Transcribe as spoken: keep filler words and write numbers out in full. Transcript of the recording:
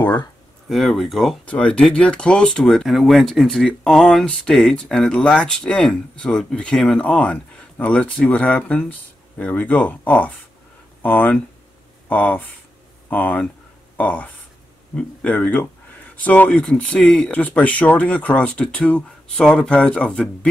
There we go. So I did get close to it and it went into the on state and it latched in, so it became an on. Now let's see what happens. There we go. Off, on, off, on, off. There we go. So you can see just by shorting across the two solder pads of the B.